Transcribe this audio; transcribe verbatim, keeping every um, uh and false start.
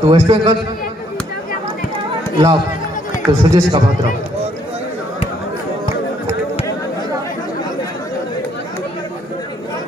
To West Bengal, love to Surjasika Bhadrak.